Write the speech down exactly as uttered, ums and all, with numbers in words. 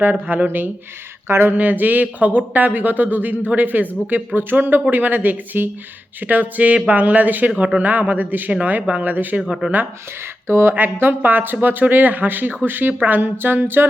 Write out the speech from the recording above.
আর ভালো নেই, কারণ যে খবরটা বিগত দুদিন ধরে ফেসবুকে প্রচণ্ড পরিমাণে দেখছি সেটা হচ্ছে বাংলাদেশের ঘটনা, আমাদের দেশে নয়, বাংলাদেশের ঘটনা। তো একদম পাঁচ বছরের হাসি খুশি প্রাণচঞ্চল।